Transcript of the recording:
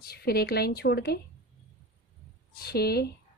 फिर एक लाइन छोड़ के 6।